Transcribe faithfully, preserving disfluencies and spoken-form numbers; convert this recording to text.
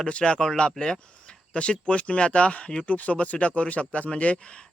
दुसऱ्या अकाउंटला आपल्या, तशीच पोस्ट तुम्ही आता यूट्यूबसोबतसुद्धा करू शकतास. म्हणजे.